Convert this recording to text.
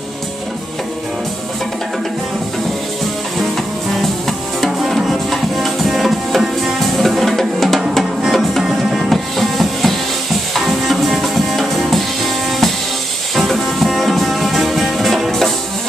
(no speech)